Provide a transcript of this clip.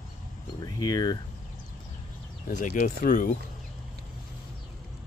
Over here, as I go through.